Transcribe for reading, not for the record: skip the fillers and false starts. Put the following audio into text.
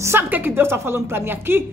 Sabe o que é que Deus está falando para mim aqui?